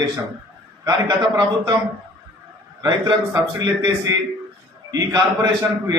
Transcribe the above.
చేశాం. కానీ గత ప్రభుత్వం రైతులకు సబ్సిడీలు ఎత్తేసి ఈ కార్పొరేషన్కు.